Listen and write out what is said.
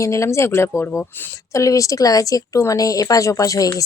নিলাম যে এগুলো পরবো। তো লিপস্টিক লাগাইছি, একটু মানে এপাশ ওপাশ হয়ে গেছে।